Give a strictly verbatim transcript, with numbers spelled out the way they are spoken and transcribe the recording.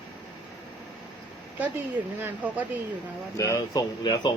ก็ดีอยู่นะงานเขาก็ดีอยู่นะวัน เดี๋ยวส่งเดี๋ยวส่ง